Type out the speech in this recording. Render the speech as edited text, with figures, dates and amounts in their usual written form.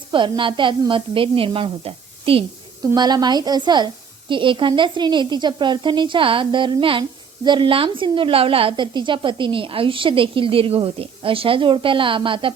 परस्पर नात्यात मतभेद निर्माण होतात. 3. तुम्हाला माहीत असेल की एखाद्या स्त्रीने तिच्या प्रार्थनेच्या दरम्यान जर लांब सिंदूर लावला तर तिच्या पतीने आयुष्य देखील दीर्घ होते. अशा जोडप्याला माता.